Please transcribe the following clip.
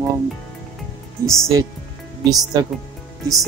30 से 20 तक, 30।